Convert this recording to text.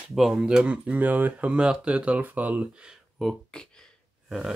band. Jag har mätat i alla fall och.